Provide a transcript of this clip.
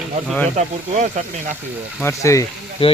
જોતા પૂરતું હોય, ચટણી નાખવી હોય. મરચી.